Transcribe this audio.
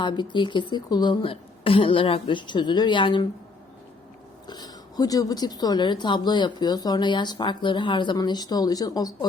Sabitliği ilkesi kullanılarak çözülür. Yani hoca bu tip soruları tablo yapıyor. Sonra yaş farkları her zaman eşit olduğu için o